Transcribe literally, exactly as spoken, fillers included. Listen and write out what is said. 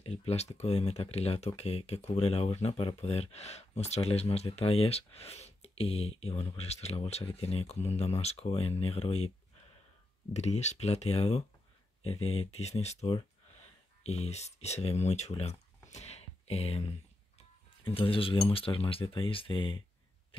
El plástico de metacrilato que, que cubre la urna para poder mostrarles más detalles. Y, y bueno, pues esta es la bolsa que tiene como un damasco en negro y gris plateado eh, de Disney Store y, y se ve muy chula. Eh, entonces os voy a mostrar más detalles de, de